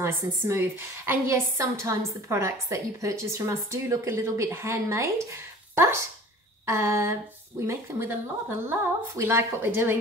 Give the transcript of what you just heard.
Nice and smooth. And yes, sometimes the products that you purchase from us do look a little bit handmade, but we make them with a lot of love. We like what we're doing.